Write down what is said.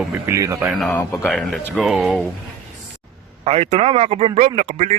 Bibili na tayo ng pagkain. Let's go! Ay, ito na mga kabrum-brum, nakabili.